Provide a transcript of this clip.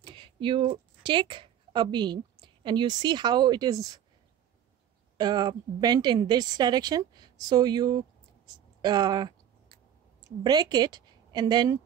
You take a bean and you see how it is bent in this direction. So you break it and then